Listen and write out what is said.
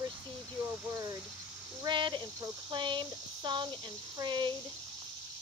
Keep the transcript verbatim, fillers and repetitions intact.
Receive your word, read and proclaimed, sung and prayed.